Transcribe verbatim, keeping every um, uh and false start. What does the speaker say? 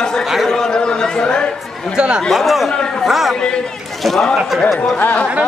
బాబు.